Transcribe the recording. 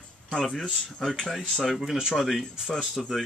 Hello viewers, okay, so we're going to try the first of the